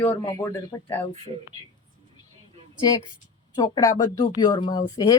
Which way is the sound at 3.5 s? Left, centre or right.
Centre.